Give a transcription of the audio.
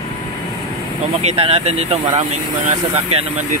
Kung makita natin dito, maraming mga sasakyan naman dito.